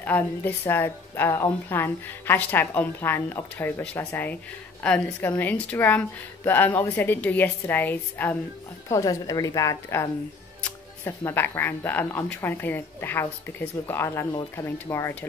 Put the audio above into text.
This on plan, hashtag on plan October, shall I say. It's going on Instagram, but obviously I didn't do yesterday's. I apologise about the really bad stuff in my background, but I'm trying to clean the house because we've got our landlord coming tomorrow to